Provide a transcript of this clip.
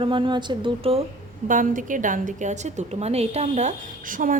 পরমাণু আছে দুটো বাম দিকে, ডান দিকে আছে দুটো, মানে এটা আমরা সমান।